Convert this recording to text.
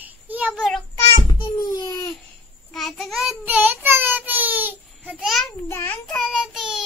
Iya borok katini. Gata gade tarati. Hote dance tarati.